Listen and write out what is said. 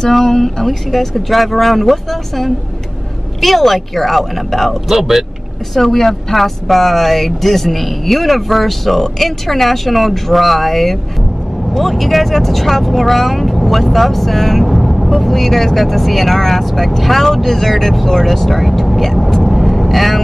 So at least you guys could drive around with us and feel like you're out and about. A little bit. So we have passed by Disney, Universal, International Drive. Well, you guys got to travel around with us, and hopefully you guys got to see in our aspect how deserted Florida is starting to get. And